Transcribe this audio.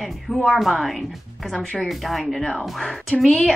And who are mine? Because I'm sure you're dying to know. To me,